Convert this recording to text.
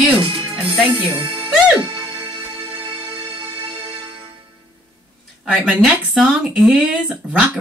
You and thank you. Woo! All right, my next song is Rock.